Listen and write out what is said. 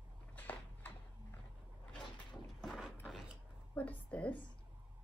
What is this?